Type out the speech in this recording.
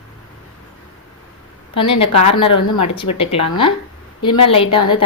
இப்போ வந்து இந்த கார்னரை வந்து மடித்து விட்டுக்கலாங்க. இதுமாதிரி லைட்டாக வந்து